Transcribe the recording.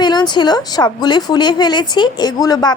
Balloon ছিল সবগুলোই ফুলিয়ে ফেলেছি। এগুলো।